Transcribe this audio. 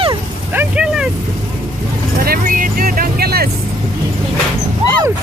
Don't kill us. Whatever you do, don't kill us. Oh!